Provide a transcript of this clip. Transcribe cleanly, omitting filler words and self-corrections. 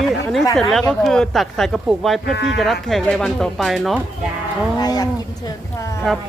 อันนี้เสร็จแล้วก็คือตักใส่กระปุกไว้เพื่อที่จะรับแขกในวันต่อไปเนาะ จ้า อ๋อ อยากกินเชิญค่ะ ครับ